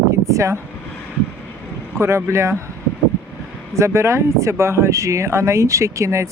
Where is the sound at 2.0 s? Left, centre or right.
Right.